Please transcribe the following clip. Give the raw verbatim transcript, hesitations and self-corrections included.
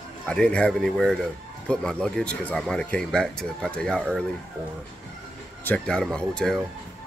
I didn't have anywhere to put my luggage because I might have came back to Pattaya early or checked out of my hotel.